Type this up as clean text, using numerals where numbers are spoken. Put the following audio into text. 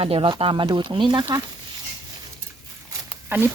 เดี๋ยวเราตามมาดูตรงนี้นะคะ อันนี้